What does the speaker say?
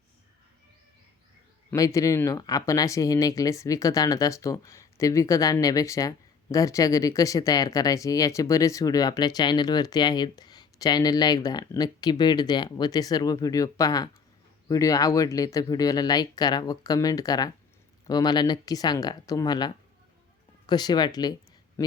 मैत्रिणींनो, आपण असे हे नेकलेस विकत आणत असतो. ते विकत आणण्यापेक्षा घरच्या घरी कसे तयार करायचे याचे बरेच व्हिडिओ आपल्या चॅनलवरती आहेत. चॅनलला एकदा नक्की भेट द्या व ते सर्व व्हिडिओ पहा. व्हिडिओ आवडले तर व्हिडिओला लाईक करा व कमेंट करा व मला नक्की सांगा तुम्हाला कसे वाटले. मी.